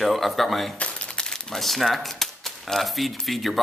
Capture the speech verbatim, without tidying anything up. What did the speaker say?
I've got my, my snack, uh, feed, feed your body.